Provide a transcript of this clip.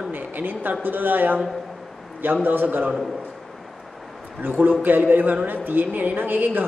නෑ. ඇනෙන් තට්ටු දාලා යම් යම් දවසක ගලවන්න පුළුවන්. ලොකු ලොකු කෑලි වැලි හොයන්න ඕනේ නෑ. තියෙන්නේ ඇනේ නම් ඒකෙන් ගහන්න.